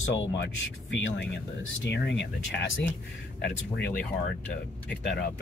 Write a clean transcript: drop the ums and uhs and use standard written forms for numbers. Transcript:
So much feeling in the steering and the chassis that it's really hard to pick that up.